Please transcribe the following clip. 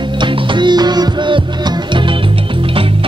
Children.